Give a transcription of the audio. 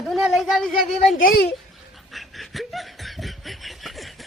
તુને લઈ જાવી છે વિવન ઘરી.